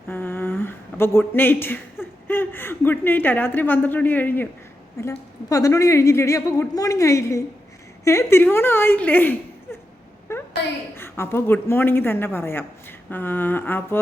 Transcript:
അപ്പോൾ good night, good നൈറ്റാ. രാത്രി 12 മണി കഴിഞ്ഞു. അല്ല, 12 മണി കഴിഞ്ഞില്ലേടി? അപ്പോൾ ഗുഡ് മോർണിംഗ് ആയില്ലേ? തിരുവോണം ആയില്ലേ? അപ്പോൾ ഗുഡ് മോർണിംഗ് തന്നെ പറയാം. അപ്പോൾ.